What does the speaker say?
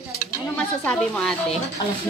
Ano masasabi mo, ate?